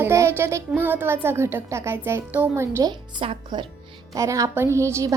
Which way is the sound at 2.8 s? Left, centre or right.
Right.